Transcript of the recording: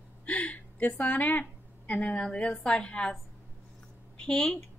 This on it, and then on the other side has pink.